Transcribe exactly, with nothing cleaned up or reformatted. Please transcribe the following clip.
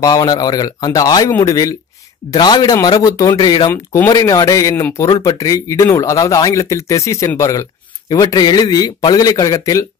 பாவாணர் அவர்கள். அந்த ஆய்வு முடிவில் திராவிட மரபு தோன்றிய இடம் குமரி நாடே என்னும் பொருள் பற்றி இடுநூல், அதாவது ஆங்கிலத்தில் தெசிஸ் என்பார்கள், இவற்றை எழுதி பல்கலைக்கழகத்தில்